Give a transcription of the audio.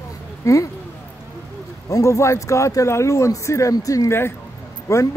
Uncle Vybz Kartel alone see dem ting deh. When